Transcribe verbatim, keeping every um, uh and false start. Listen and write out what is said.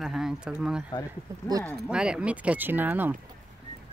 Lehánytad magad. Bocs, várjál, mit kell csinálnom?